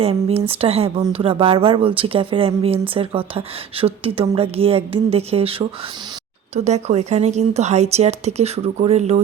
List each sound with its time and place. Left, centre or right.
0.0 s a woman's voice: right